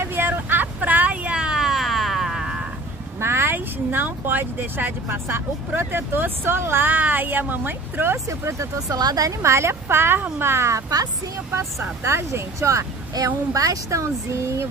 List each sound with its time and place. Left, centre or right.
0.0 s vehicle: right; by 2.6 s centre
3.2 s speech: right
8.3 s speech: right
9.4 s a woman's voice: right
13.1 s speech: right